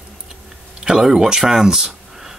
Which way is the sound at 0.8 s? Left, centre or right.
Centre.